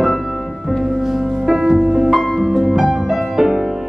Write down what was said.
(no speech)